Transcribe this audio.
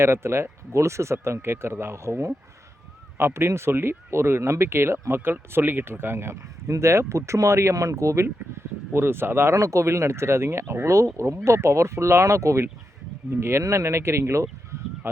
நேரத்தில் கொலுசு சத்தம் கேட்குறதாகவும் அப்படின்னு சொல்லி ஒரு நம்பிக்கையில் மக்கள் சொல்லிக்கிட்டு இருக்காங்க. இந்த புற்றுமாரியம்மன் கோவில் ஒரு சாதாரண கோவில்னு நினச்சிடாதீங்க. அவ்வளோ ரொம்ப பவர்ஃபுல்லான கோவில். நீங்கள் என்ன நினைக்கிறீங்களோ.